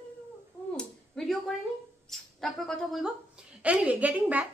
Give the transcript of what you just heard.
Video করে নি, তারপর কথা বলবো। Anyway, getting back.